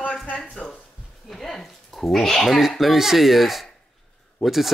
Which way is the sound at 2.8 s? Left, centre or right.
Centre.